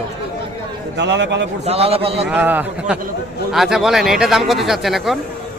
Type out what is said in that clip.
দালালে পালে পড়ছে। আচ্ছা বলেন, এটা দাম কত চাচ্ছেন এখন?